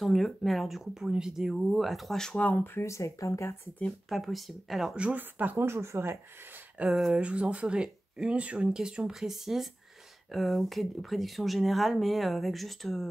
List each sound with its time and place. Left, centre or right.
0.0 s speech: centre
2.5 s speech: left
2.8 s speech: left
4.1 s speech: centre
5.1 s speech: right
5.6 s speech: right
6.9 s speech: centre
7.2 s speech: right; by 13.1 s centre